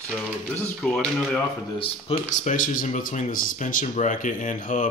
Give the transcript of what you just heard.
So this is cool. I didn't know they offered this. Put spacers in between the suspension bracket and hub.